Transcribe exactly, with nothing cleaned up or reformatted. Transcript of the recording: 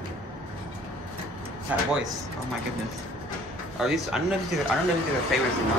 That voice. Oh my goodness. Are these? I don't know if these are, I don't know if these are favorites or not.